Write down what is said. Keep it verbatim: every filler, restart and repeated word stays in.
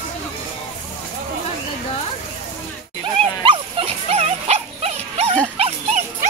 You have the dog? Okay, bye-bye.